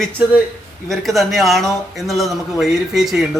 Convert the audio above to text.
ലഭിച്ചത് ഇവർക്ക് തന്നെയാണോ എന്നുള്ളത് നമുക്ക് വെരിഫൈ ചെയ്യേണ്ടത്.